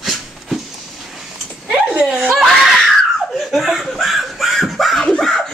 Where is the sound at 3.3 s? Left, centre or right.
Centre.